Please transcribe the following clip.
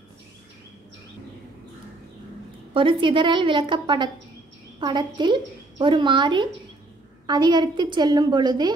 ஒரு சிதறல் விளக்கப்படத்தில் ஒரு மாறி அதிகரித்து செல்லும் பொழுது.